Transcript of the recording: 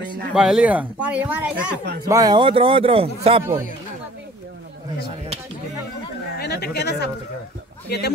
Vaya, elija. Para llevar allá. Vaya, otro, sapo. No te queda sapo.